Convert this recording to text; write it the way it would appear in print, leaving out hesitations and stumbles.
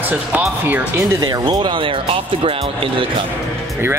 So it's off here, into there, roll down there, off the ground, into the cup. Are you ready?